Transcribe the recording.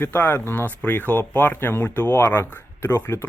Вітаю, до нас приїхала партія мультиварок 3-літрових.